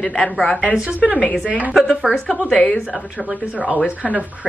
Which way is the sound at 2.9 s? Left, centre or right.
Centre.